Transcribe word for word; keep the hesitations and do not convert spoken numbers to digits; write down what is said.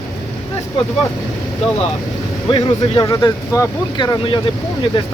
Десь по два дала. Вигрузив я вже десь два бункера, ну я не пам'ятаю, десь.